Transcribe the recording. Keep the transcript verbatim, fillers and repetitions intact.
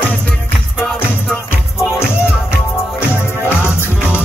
Egy kis paleta.